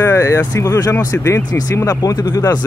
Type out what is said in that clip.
Se envolveu já num acidente em cima da ponte do Rio das